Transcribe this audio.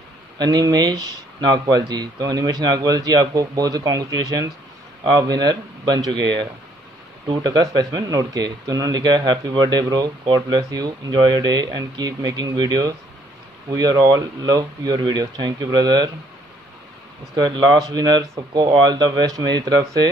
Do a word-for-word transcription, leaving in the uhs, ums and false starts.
अनिमेश नागपाल जी। तो अनिमेश नागपाल जी, आपको बहुत कॉन्ग्रेचुलेशन, आप विनर बन चुके हैं टू टका स्पेसिमेन नोट के। तो उन्होंने लिखा है happy birthday bro, God bless you, enjoy your day and keep making videos, we are all love your videos, thank you brother. उसका लास्ट विनर, सबको all the best मेरी तरफ से।